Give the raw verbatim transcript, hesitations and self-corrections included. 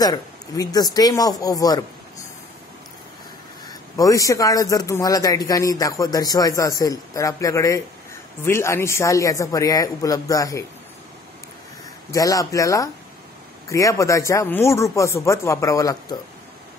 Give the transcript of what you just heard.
With the stem of a verb. भविष्यकाळ जर तुम्हाला त्या ठिकाणी दाखव दर्शवायचा असेल तर आपल्याकडे विल आणि शाल याचा पर्याय उपलब्ध आहे, ज्याला आपल्याला क्रियापदाच्या मूळ रूपासोबत वापरावं लागतं.